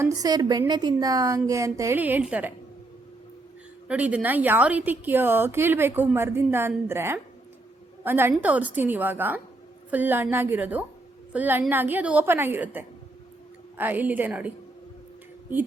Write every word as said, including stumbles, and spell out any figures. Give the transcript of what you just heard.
ಒಂದು ಸೇರು ಬೆಣ್ಣೆ ತಿಂದಂಗೆ ಅಂತ ಹೇಳಿ ಹೇಳ್ತಾರೆ. ನೋಡಿ, ಇದನ್ನು ಯಾವ ರೀತಿ ಕೀಳಬೇಕು ಮರದಿಂದ ಅಂದರೆ, ಒಂದು ಹಣ್ಣು ತೋರಿಸ್ತೀನಿ ಇವಾಗ. ಫುಲ್ ಹಣ್ಣಾಗಿರೋದು, ಫುಲ್ ಹಣ್ಣಾಗಿ ಅದು ಓಪನ್ ಆಗಿರುತ್ತೆ. ಇಲ್ಲಿದೆ ನೋಡಿ. ಈ.